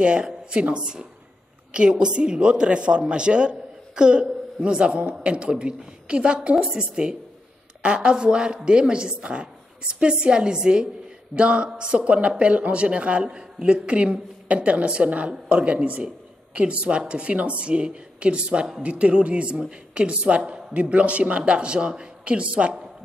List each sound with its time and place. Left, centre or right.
0.0 s a woman's voice: centre